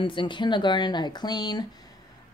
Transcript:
In kindergarten, I clean.